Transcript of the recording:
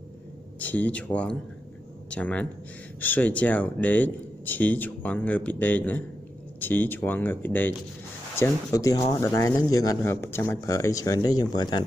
起床ចាំបាន睡觉ដេក起床ងើបពីដេកណា起床ងើបពីដេកអញ្ចឹងឧទាហរណ៍ដដែលហ្នឹងយើងអត់ចាំបាច់ប្រើអីច្រើនទេយើងប្រើតែ។